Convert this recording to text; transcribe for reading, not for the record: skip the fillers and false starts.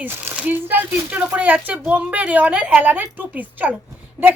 Digital প্রিন্টের ওপরে যাচ্ছে বোম্বে রেয়নের অ্যালানের টু পিস। চলো।